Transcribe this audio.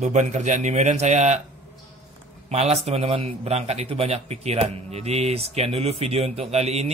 Beban kerjaan di Medan saya malas teman-teman berangkat itu banyak pikiran. Jadi sekian dulu video untuk kali ini.